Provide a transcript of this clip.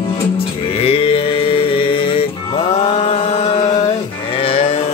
Take my hand.